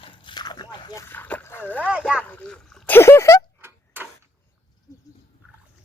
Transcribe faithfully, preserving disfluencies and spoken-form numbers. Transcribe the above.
เออย่านดี.